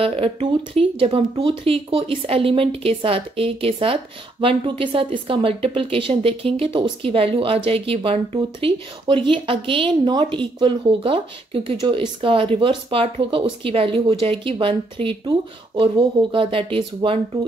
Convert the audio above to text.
2 3। जब हम 2 3 को इस एलिमेंट के साथ ए के साथ 1 2 के साथ इसका मल्टीप्लिकेशन देखेंगे तो उसकी वैल्यू आ जाएगी 1 2 3 और ये again not equal होगा क्योंकि जो इसका रिवर्स पार्ट होगा उसकी वैल्यू हो जाएगी 1 3 2 और वो होगा that is 1 2।